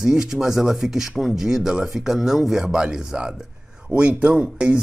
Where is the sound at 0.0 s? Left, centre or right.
Centre.